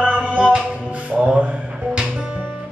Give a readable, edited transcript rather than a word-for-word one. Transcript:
I'm walking for.